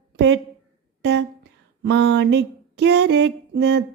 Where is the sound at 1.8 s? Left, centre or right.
Right.